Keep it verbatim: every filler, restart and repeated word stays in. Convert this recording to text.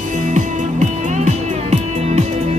(no speech)